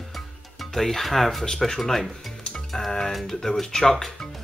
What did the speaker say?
They have a special name, and there was Chuck.